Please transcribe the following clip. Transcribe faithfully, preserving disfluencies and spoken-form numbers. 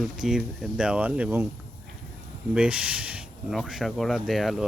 সুরকির দেওয়াল এবং বেশ নকশা করা দেয়ালও।